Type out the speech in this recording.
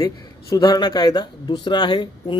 सुधारणा कायदा, दुसरा आहे.